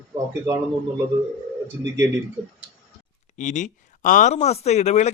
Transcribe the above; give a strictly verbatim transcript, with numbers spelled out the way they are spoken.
നോക്കിക്കാണുന്നു എന്നുള്ളത് ചിന്തിക്കേണ്ടിയിരിക്കുന്നു. ഇനി ആറു മാസത്തെ ഇടവേള.